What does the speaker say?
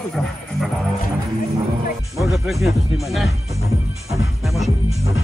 Možda prekinete snimanje? Ne. Ne može.